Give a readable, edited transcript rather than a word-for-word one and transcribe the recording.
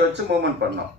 வச்சு மூவ்மெண்ட் பண்ணோம்.